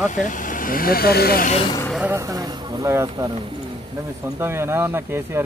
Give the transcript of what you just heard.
నమస్తే. ఏం చేస్తారు? గొర్రె కాస్తారు. అంటే మీ సొంతం ఏనా కేసీఆర్?